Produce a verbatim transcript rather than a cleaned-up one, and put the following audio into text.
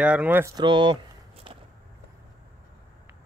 Nuestro.